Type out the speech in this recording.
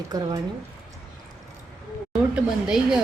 કરવાનું. લોટ બંધાઈ ગયો.